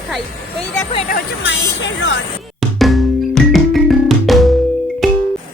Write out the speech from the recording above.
খাই। এই দেখো, এটা হচ্ছে মাহেশের রথ।